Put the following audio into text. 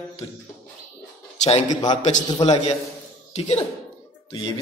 तो छायांकित भाग का क्षेत्रफल आ गया, ठीक है ना। तो ये भी।